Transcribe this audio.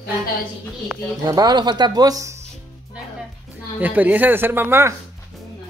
Estaba chiquitito. Mamá, no falta vos. Experiencia de ser mamá.